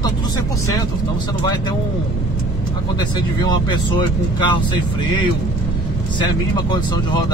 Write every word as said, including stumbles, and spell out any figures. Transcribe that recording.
Tá tudo cem por cento, então você não vai ter um... acontecer de ver uma pessoa com um carro sem freio, sem a mínima condição de rodar.